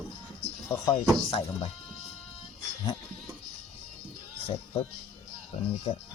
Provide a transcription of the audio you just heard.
ค่อยๆใส่ลงไป นะฮะ เสร็จปุ๊บ ตัวนี้ก็